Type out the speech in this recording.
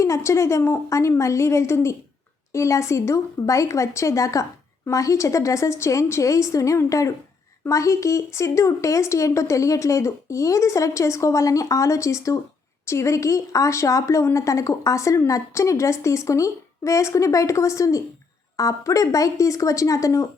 నచ్చలేదేమో అని మళ్ళీ వెళ్తుంది. ఇలా సిద్ధు బైక్ వచ్చేదాకా మహి చేత డ్రెస్సెస్ చేంజ్ చేయిస్తూనే ఉంటాడు. మహికి సిద్ధు టేస్ట్ ఏంటో తెలియట్లేదు. ఏది సెలెక్ట్ చేసుకోవాలని ఆలోచిస్తూ చివరికి ఆ షాప్లో ఉన్న తనకు అసలు నచ్చని డ్రెస్ తీసుకుని వేసుకుని బయటకు వస్తుంది. అప్పుడే బైక్ తీసుకువచ్చిన అతను.